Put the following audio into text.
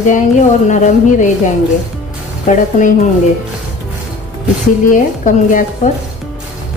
जाएंगे और नरम ही रह जाएंगे, कड़क नहीं होंगे। इसीलिए कम गैस पर।